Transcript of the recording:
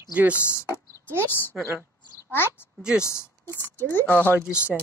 Juice. Juice? Mm-mm. What? Juice. It's juice? Oo, juice yan.